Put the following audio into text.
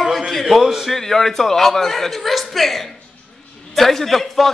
Bullshit, you already told all of us that. I'm wearing the wristband. Take it the fuck.